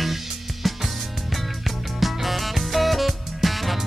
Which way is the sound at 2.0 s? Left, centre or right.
Centre.